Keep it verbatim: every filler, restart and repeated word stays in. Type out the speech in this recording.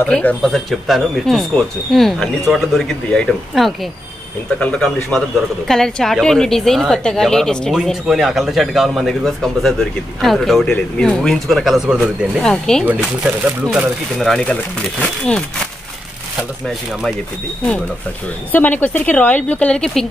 Compulsory చెప్తాను, మీరు చూసుకోవచ్చు. అన్ని చోట్ల దొరికింది ఐటమ్. ఓకే ఇంత కలర్ కాంబినేషన్ మాత్రం దొరకదు. Colour chart and design కొత్తగా లేటెస్ట్. ఊహించుకొని ఆ కలర్ చార్ట్ కావాలి మన దగ్గర వస్తే కంపల్సరీ దొరికింది, అందులో డౌటే లేదు. మీరు ఊహించుకున్న కలర్స్ కూడా దొరుకుతాయండి. ఇదిగోండి, చూసారు కదా, బ్లూ కలర్ కి కింద రాణి colour combination, colours matching అమ్మాయి చెప్పింది. ఇదిగోండి, ఒకసారి చూడండి. సో మనకి వచ్చరికి royal blue colour కి పింక్.